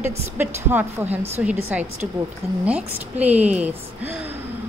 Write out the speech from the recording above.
It's a bit hot for him, so he decides to go to the next place.